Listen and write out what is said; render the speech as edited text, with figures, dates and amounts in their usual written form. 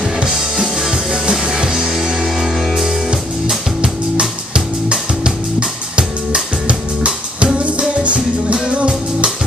Who said she can help?